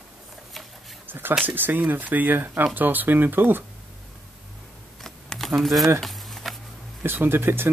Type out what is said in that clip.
It's a classic scene of the outdoor swimming pool, and this one depicting